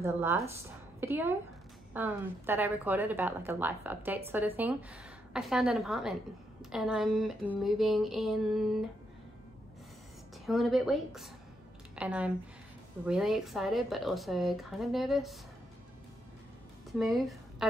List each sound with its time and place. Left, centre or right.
0.0 s a woman's voice: centre
10.4 s a woman's voice: centre
17.0 s a woman's voice: centre